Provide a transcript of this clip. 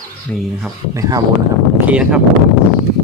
นี่นะครับใน5โวลต์นะครับโอเคนะครับ